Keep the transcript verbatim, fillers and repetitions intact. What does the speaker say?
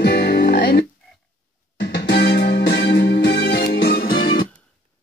I.